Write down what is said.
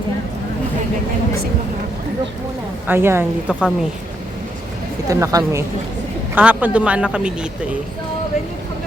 Ayan, dito kami. Dito na kami. Kahapon dumaan na kami dito eh.